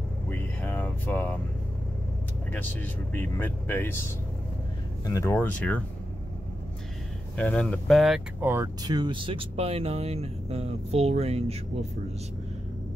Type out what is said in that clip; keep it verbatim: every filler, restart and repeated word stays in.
We have, um, I guess these would be mid-bass in the doors here. And in the back are two six by nine uh, full range woofers.